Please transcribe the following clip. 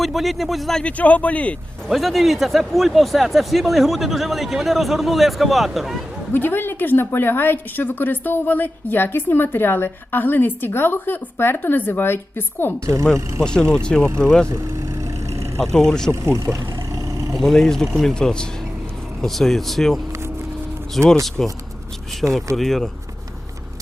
Боліть, не будуть знати, від чого боліть. Ось дивіться, це пульпа все, це всі були груди дуже великі, вони розгорнули ескаватором. Будівельники ж наполягають, що використовували якісні матеріали, а глинисті галухи вперто називають піском. Це ми машину отсіва привезли, а то говорить, що пульпа. У мене є документація. Оце є ців. З Горського, з піщаного кар'єра.